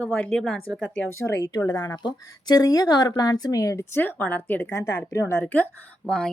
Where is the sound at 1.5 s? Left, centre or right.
Left.